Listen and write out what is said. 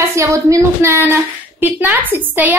Сейчас я вот минут, наверное, 15 стояла.